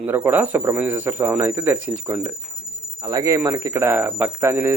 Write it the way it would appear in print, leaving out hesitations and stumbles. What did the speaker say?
అందరూ కూడా సుబ్రహ్మణ్యేశ్వర స్వామిని అయితే దర్శించుకోండి. అలాగే మనకి ఇక్కడ భక్తాంజనేయ.